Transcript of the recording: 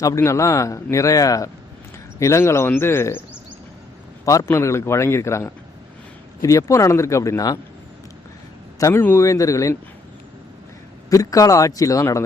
அப்படின்னெல்லாம் நிறைய நிலங்களை வந்து பார்ப்பனர்களுக்கு வழங்கியிருக்கிறாங்க. இது எப்போ நடந்திருக்கு அப்படின்னா, தமிழ் மூவேந்தர்களின் பிற்கால ஆட்சியில் தான் நடந்திருக்கு.